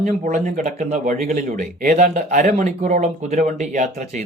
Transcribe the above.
പുളഞ്ഞും കിടക്കുന്ന വഴികളിലൂടെ ഏതാണ്ട് അരമണിക്കൂറോളം കുതിരവണ്ടി യാത്ര ചെയ്തു.